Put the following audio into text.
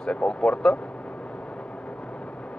Se comportă.